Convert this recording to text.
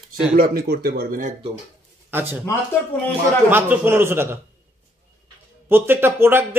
সেগুলো আপনি করতে পারবেন একদম। আচ্ছা, মাত্র 1500 টাকা। মাত্র 1500 টাকা। প্রত্যেকটা প্রোডাক্ট।